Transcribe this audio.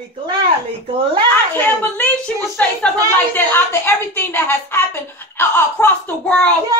Gladly, gladly. I can't believe she would say something like that after everything that has happened across the world.